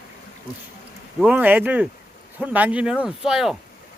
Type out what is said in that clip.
이거는 애들 손 만지면은 쏴요.